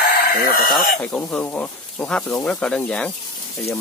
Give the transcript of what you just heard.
Thì rất là tốt, thì cũng phương pháp cũng rất là đơn giản. Bây giờ.